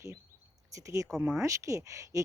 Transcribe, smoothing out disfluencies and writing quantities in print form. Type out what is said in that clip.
Це такі комашки,